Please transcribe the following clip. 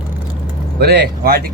ఒరే వాటి.